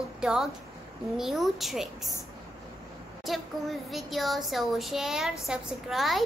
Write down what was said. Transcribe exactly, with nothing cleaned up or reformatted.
Dog new tricks. عجبكم الفيديو سووا share، subscribe.